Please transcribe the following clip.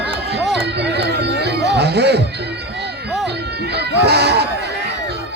Oke.